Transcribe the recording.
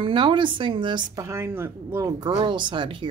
I'm noticing this behind the little girl's head here.